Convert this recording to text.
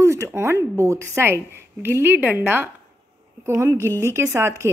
Used on both side. Gilli danda को हम गिल्ली के साथ खेलते।